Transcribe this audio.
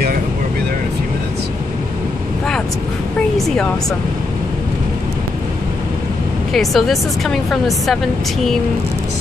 We'll be there in a few minutes. That's crazy awesome. Okay, so this is coming from the 17.